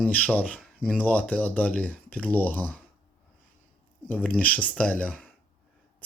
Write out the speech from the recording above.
Шар мінвати, а далі підлога, верніше стеля.